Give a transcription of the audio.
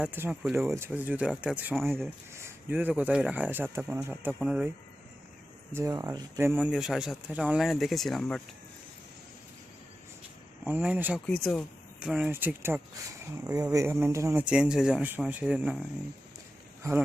7টার সময় খুলে বলছে, বলছে জুতো রাখতে রাখতে সময় হয়ে যাবে। জুতো তো কোথায় রাখা যায়, 7:15, 7:15ই যে। আর প্রেম মন্দির 7:30। এটা অনলাইনে দেখেছিলাম, বাট অনলাইনে সব কিছু তো মানে ঠিকঠাক ওইভাবে মেনটেন হয়, চেঞ্জ হয়ে যায় অনেক সময়, সেই জন্য ভালো।